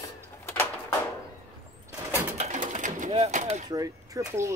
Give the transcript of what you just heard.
Yeah, that's right. Triple.